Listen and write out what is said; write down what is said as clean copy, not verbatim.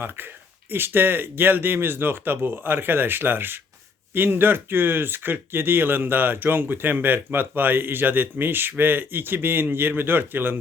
İşte geldiğimiz nokta bu arkadaşlar. 1447 yılında John Gutenberg matbaayı icat etmiş ve 2024 yılında